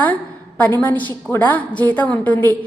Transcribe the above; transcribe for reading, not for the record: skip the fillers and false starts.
పని మనిషికి కూడా జీతం ఉంటుంది.